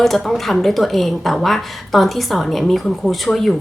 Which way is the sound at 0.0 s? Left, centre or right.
Centre.